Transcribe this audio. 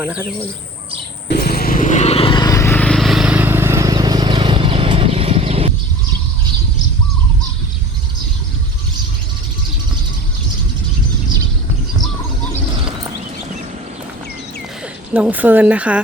นะคะทุกคน น้องเฟิร์นนะคะ